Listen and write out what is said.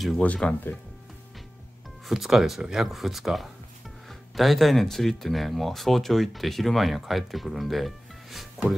25時間って2日ですよ。約2日。大体ね、釣りってね、もう早朝行って昼前には帰ってくるんで、これ。